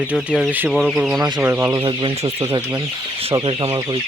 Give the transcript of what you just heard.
ভিডিওটি আর বেশি বড় করবো না। সবাই ভালো থাকবেন, সুস্থ থাকবেন। শখের খামার।